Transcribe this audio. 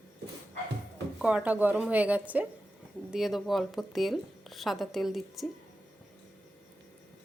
কড়াটা গরম হয়ে গেছে, দিয়ে দেবো অল্প তেল, সাদা তেল দিচ্ছি।